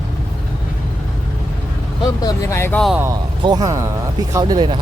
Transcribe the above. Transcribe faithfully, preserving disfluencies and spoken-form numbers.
เพิ่มเติมยังไงก็โทรหาพี่เขาได้เลยนะครับ